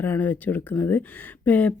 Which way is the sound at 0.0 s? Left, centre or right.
Centre.